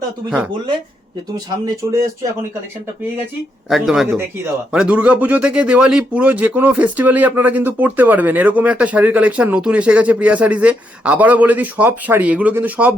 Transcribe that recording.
তুমি যে বললে যে তুমি সামনে চলে এসেছো, এখন এই কালেকশনটা পেয়ে গেছি, একদম একদম। দেখিয়ে দেওয়া। মানে দুর্গাপুজো থেকে দেওয়ালি পুরো যে কোনো ফেস্টিভ্যালেই আপনারা কিন্তু পড়তে পারবেন। এরকম একটা শাড়ির কালেকশন নতুন এসে গেছে প্রিয়া শাড়িজে। আবারও বলে দিই, সব শাড়ি এগুলো কিন্তু সব।